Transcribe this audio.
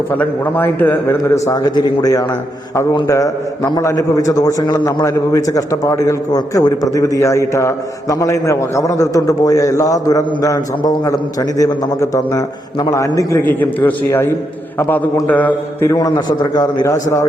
ഫലം ഗുണമായിട്ട് വരുന്നൊരു സാഹചര്യം കൂടിയാണ്. അതുകൊണ്ട് നമ്മൾ അനുഭവിച്ച ദോഷങ്ങളും നമ്മൾ അനുഭവിച്ച കഷ്ടപ്പാടുകൾക്കുമൊക്കെ ഒരു പ്രതിവിധിയായിട്ട് നമ്മളെ കവർന്നെടുത്തുകൊണ്ട് പോയ എല്ലാ ദുരന്ത സംഭവങ്ങളും ശനിദേവൻ നമുക്ക് തന്ന് നമ്മൾ അനുഗ്രഹിക്കും തീർച്ചയായും. അപ്പം അതുകൊണ്ട് തിരുവോണ നക്ഷത്രക്കാർ നിരാശരാ.